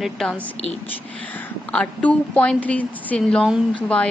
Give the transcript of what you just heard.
Tons each. A 2.3 long wire.